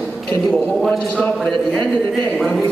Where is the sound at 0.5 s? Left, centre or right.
Centre.